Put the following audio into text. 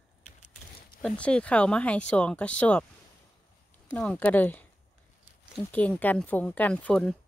เพิ่นซื้อข้าวมาให้สองกระสอบ น้องก็เลยกางเกงกันฝงกันฝน